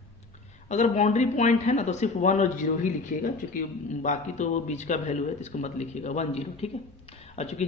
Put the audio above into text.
अगर boundary point है ना तो सिर्फ 1 और 0 ही लिखिएगा, क्योंकि बाकी तो वो बीच का वैल्यू है तो इसको मत लिखिएगा, 1 0, ठीक है। और चूंकि।